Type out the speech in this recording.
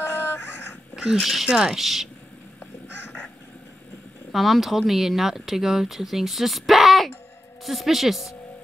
Can you shush? My mom told me not to go to things suspicious.